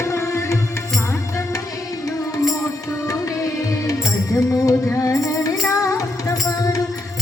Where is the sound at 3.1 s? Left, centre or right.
Left.